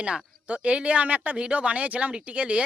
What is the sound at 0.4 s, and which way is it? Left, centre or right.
Speech, right.